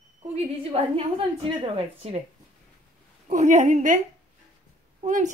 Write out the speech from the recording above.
거기 네 집 아니야. 호담이 집에 들어가야지, 집에. 거기 아닌데? 호담이.